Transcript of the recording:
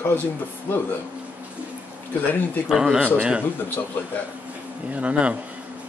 Causing the flow, though? Because I didn't think red blood cells could move themselves like that. Yeah, I don't know.